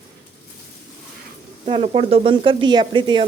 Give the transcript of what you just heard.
તો હાલો પડદો બંધ કરી દઈએ આપણે તે.